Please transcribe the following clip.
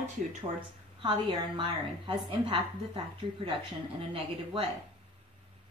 Attitude towards Javier and Myron has impacted the factory production in a negative way.